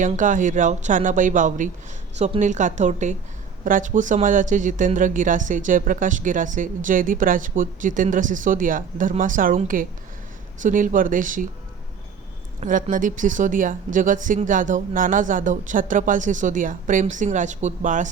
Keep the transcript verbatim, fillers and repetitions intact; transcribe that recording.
Priyanka Ahirrao, Chhanabai Bawri, Swapnil Kathwate, Rajput समाजाचे जितेंद्र गिरासे, जयप्रकाश गिरासे, जयदीप राजपूत, जितेंद्र सिसोदिया, धर्मा साळुंके, सुनील परदेशी, रत्नदीप सिसोदिया, जगतसिंग जाधव, नाना जाधव, छत्रपाल सिसोदिया, प्रेमसिंग राजपूत, बाळासाहेब.